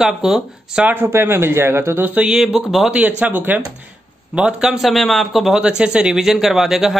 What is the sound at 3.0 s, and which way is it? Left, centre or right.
Speech, right.